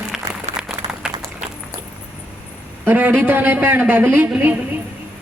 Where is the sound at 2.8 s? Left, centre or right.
Right.